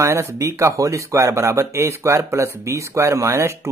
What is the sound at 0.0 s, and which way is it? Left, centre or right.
Speech, right.